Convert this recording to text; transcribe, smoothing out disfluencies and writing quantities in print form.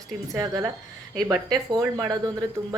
ಹಿಂಸೆ ಆಗಲ್ಲ. ಈ ಬಟ್ಟೆ ಫೋಲ್ಡ್ ಮಾಡೋದು ಅಂದರೆ ತುಂಬ.